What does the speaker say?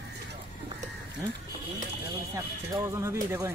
হুম? ওজন হবি দেখো।